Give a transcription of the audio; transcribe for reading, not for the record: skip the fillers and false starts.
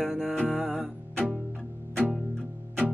な。